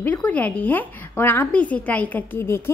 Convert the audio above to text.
बिल्कुल रेडी है और आप भी इसे ट्राई करके देखें।